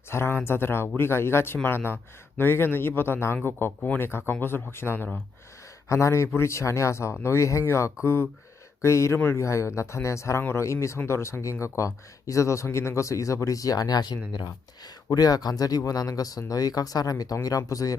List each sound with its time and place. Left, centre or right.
0.1 s speech: left
9.1 s speech: left
9.4 s speech: left
15.1 s speech: left